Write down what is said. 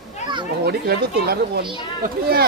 โอ้โห นี่เขินสุดๆแล้วทุกคนเนี่ย